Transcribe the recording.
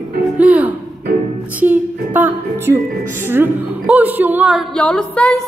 6、7、8、9、10。哦，熊二摇了三。